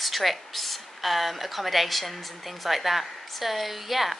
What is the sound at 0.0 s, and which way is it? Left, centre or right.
A woman's voice, centre.